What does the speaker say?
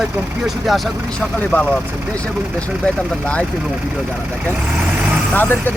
প্রিয় সুধী, আশা করি সকালে ভালো আছেন। দেশ এবং দেশের বাইরে আমরা লাইভ এবং ভিডিও যারা দেখেন তাদেরকে।